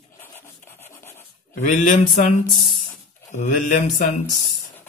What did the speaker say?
Williamson's.